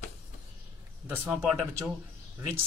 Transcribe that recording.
10वां part है बच्चों, विच।